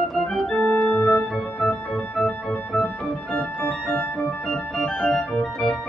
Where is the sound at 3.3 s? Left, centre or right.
Left.